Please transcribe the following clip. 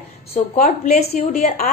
So God bless you dear.